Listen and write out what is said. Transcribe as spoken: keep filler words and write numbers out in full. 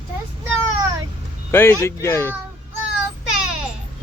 જસદણ. કઈ જગ્યાએ? પંપે.